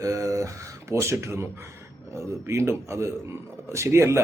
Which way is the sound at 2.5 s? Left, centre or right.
Right.